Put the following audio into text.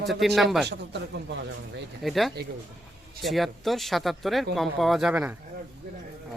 আচ্ছা, 3 নাম্বার। 77 কম পাওয়া যাবে না ভাই, এটা? এই গরুটা। 76 77-এর কম পাওয়া যাবে না।